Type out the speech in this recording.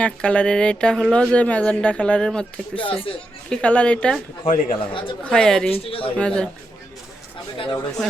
এক কালারের, এটা হলো যে ম্যাজেন্ডা কালারের মধ্যে থাকতেছে। কি কালার এটা? খয়েরি কালার হবে। খয়েরি ম্যাজেন্ডা। এটা হবে।